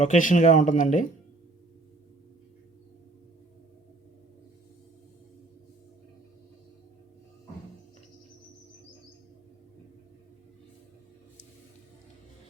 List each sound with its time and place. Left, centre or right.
0.0 s speech: left